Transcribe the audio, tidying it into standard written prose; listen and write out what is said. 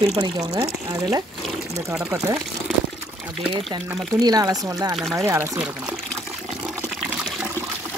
Fill பண்ணிக்கோங்க. அதில் இந்த தொடப்பத்தை அப்படியே நம்ம துணியெல்லாம் அலசுவோம்ல, அந்த மாதிரி அலசி எடுக்கணும்.